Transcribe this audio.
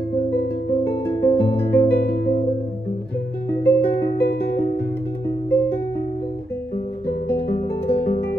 (no speech)